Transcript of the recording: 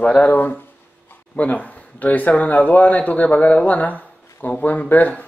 Pararon, bueno, revisaron en la aduana y tuve que pagar aduana. Como pueden ver,